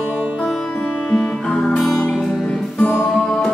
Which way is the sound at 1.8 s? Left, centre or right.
Centre.